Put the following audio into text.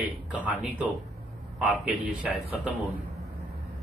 कहानी तो आपके लिए शायद ख़त्म होगी।